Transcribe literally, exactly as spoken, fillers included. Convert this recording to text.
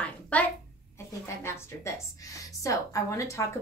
But I think I mastered this. So I want to talk